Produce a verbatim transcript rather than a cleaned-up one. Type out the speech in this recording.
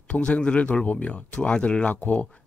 동생들을 돌보며 두 아들을 낳고